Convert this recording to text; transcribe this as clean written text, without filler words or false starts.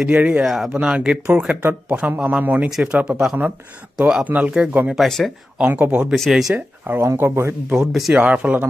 ADRE আপোনাৰ grade 4ৰ ক্ষেত্ৰত প্ৰথম আমাৰ মৰ্ণিং শ্বিফ্টৰ পেপাৰখনত, তো আপোনালোকে গমেই পাইছে অংক বহুত বেছি আহিছে আৰু অংক বহুত বেছি অহাৰ ফলত।